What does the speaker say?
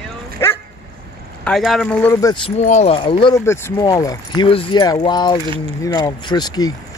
I got him a little bit smaller, a little bit smaller. He was, yeah, wild and, you know, frisky.